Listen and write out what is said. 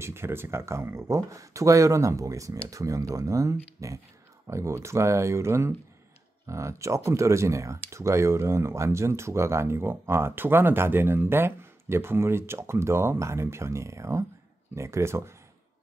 50캐럿에 가까운 거고, 투과율은 한번 보겠습니다. 투명도는, 네. 아이고, 투과율은 조금 떨어지네요. 투과율은 완전 투과가 아니고, 투과는 다 되는데 내품물이 조금 더 많은 편이에요. 네, 그래서